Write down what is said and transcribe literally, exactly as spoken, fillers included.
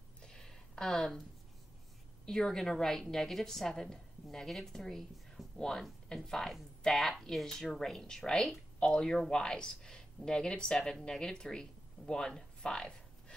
Um, you're gonna write negative seven, negative three, one, and five. That is your range, right? All your y's. Negative seven, negative three, one, five.